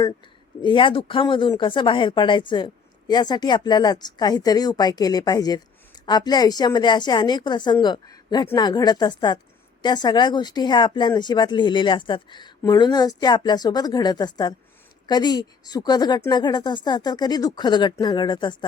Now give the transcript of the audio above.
या दुःखामधून कसं बाहेर पडायचं यासाठी आपल्यालाच काहीतरी उपाय केले पाहिजेत. आपल्या आयुष्यामध्ये असे अनेक प्रसंग, घटना घडत असतात. त्या सगळ्या गोष्टी ह्या आपल्या नशिबात लिहिलेल्या असतात, म्हणूनच त्या आपल्यासोबत घडत असतात. कधी सुखद घटना घडत असतात तर कधी दुःखद घटना घडत असतात.